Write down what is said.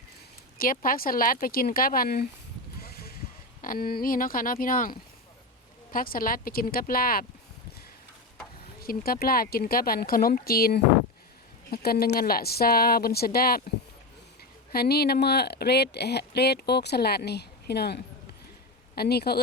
เก็บผักสลัดไปกินกับอันนี้เนาะค่ะเนาะพี่น้อง ผักสลัดไปกินกับลาบ กินกับลาบ กินกับอันขนมจีน Makan dengan laksa pun sedap. Hani nama red oak salad นี่พี่น้อง อันนี้เขา